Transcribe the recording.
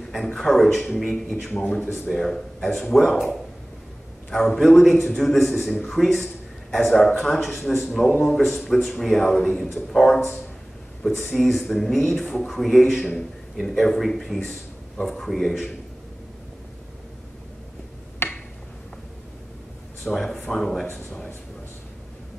and courage to meet each moment is there as well. Our ability to do this is increased as our consciousness no longer splits reality into parts, but sees the need for creation in every piece of creation. So I have a final exercise for us.